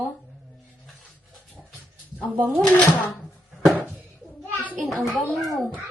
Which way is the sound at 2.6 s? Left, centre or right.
Centre.